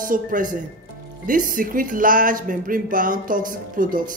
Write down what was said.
Also present. These secrete large membrane-bound toxic products.